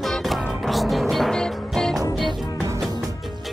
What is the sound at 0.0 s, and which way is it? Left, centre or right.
Music, centre.